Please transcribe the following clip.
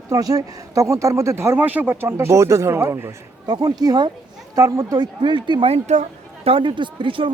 আসে, তখন তার মধ্যে ধর্মাশোক বা চণ্ডাশোক সৃষ্টি হয়। বৌদ্ধ ধর্ম গ্রহণ করেছে। তখন কি হয়, তার মধ্যে ওই ক্রুয়েলটি মাইন্ডটা turn into spiritual.